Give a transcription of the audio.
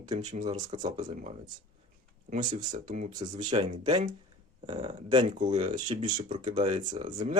Тим, чим зараз кацапи займаються. Ось і все. Тому це звичайний день, день, коли ще більше прокидається земля.